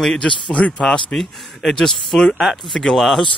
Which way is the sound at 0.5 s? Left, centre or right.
Left.